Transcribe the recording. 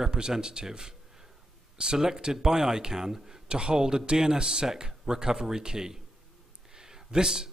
Representative selected by ICANN to hold a DNSSEC recovery key. This